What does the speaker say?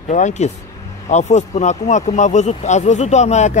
Că a închis. Au fost până acum când m-a văzut, ați văzut doamna aia care